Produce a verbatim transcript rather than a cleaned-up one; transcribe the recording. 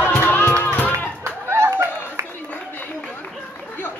Sorry, your name, your.